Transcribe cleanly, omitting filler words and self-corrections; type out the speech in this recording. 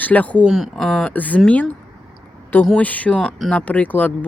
Шляхом змін того, що, наприклад,